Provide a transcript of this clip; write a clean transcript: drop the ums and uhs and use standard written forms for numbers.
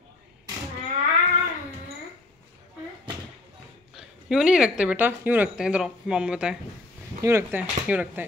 यूँ नहीं रखते बेटा, यूँ रखते हैं। इधर आओ, मामा बताएं, यूँ रखते हैं, यूँ रखते हैं।